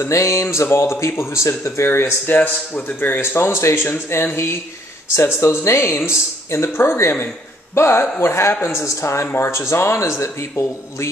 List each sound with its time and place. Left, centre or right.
0.0 s speech: left
1.9 s speech: left
2.3 s speech: left
3.2 s speech: left
5.4 s speech: left
8.7 s speech: left